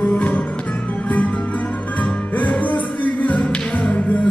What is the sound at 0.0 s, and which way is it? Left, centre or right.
Music, left.